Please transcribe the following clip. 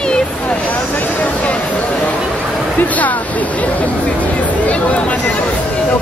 Putain.